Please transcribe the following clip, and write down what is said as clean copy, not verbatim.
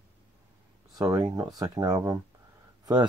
Sorry, not second album. First.